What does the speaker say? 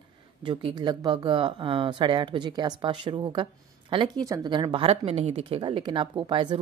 जो कि लगभग 8:30 बजे के आसपास शुरू होगा। हालांकि ये चंद्र ग्रहण भारत में नहीं दिखेगा, लेकिन आपको उपाय जरूर।